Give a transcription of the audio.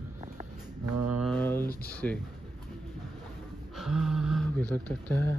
Let's see. We looked at that.